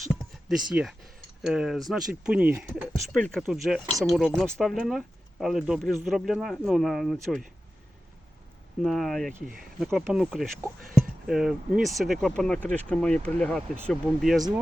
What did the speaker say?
Десь є. Значить, по ній шпилька тут вже саморобно вставлена, але добре зроблена. Ну, на клапанну кришку. Місце, де клапанна кришка має прилягати, все бомбезно.